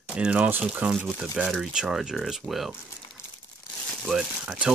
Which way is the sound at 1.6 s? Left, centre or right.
Centre.